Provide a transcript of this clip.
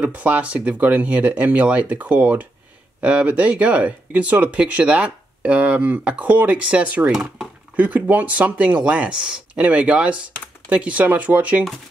Bit of plastic they've got in here to emulate the cord. But there you go. You can sort of picture that. A cord accessory. Who could want something less? Anyway, guys, thank you so much for watching.